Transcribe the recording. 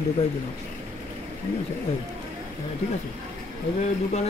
ঢুকাই দিলাম, ঠিক আছে? এই হ্যাঁ, ঠিক আছে। এবারে দোকানে।